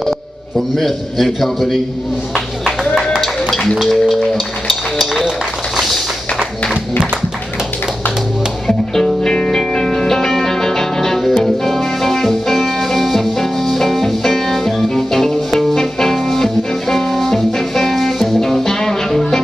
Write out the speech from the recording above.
From Myth and Company. Yeah. Mm-hmm. Yeah.